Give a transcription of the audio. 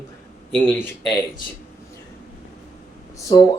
English Edge. So